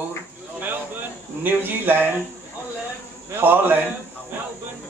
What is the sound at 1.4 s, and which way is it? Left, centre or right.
Speech, right.